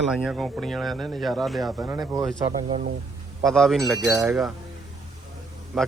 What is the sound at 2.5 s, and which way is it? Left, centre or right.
Speech, right.